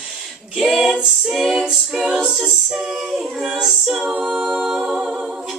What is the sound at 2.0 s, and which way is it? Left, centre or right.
A capella, centre.